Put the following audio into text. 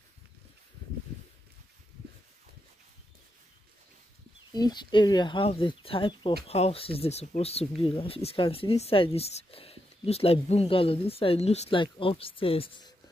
Each area have the type of houses they're supposed to build. As you can see, this side is looks like bungalow, this side looks like upstairs.